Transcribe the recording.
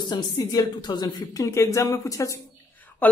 Question CGL 2015 के exam में पूछा।